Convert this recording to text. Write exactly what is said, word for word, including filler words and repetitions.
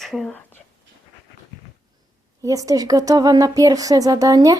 Strzelać. Jesteś gotowa na pierwsze zadanie?